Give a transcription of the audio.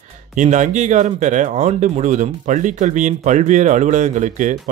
இந்த அங்கீகாரம் பெற ஆண்டு முழுவதும் பள்ளிக்கல்வியின் பல்வேறு அலுவலகங்களுக்கு